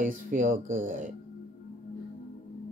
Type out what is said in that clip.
Feel good.